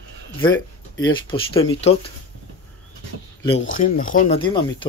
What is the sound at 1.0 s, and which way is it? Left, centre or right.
Speech, centre.